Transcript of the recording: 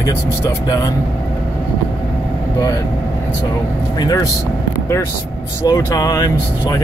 Get some stuff done. But so, I mean, there's slow times. Like